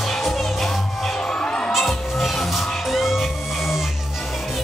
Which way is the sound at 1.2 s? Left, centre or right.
Centre.